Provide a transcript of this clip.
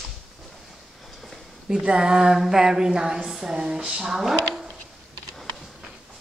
With a very nice shower.